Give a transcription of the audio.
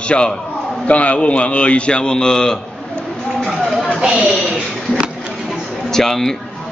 笑，刚才问完21，现在问22，讲。